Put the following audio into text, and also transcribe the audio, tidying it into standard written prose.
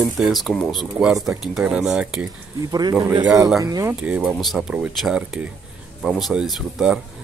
Es como su cuarta, quinta granada que nos regala, que vamos a aprovechar, que vamos a disfrutar.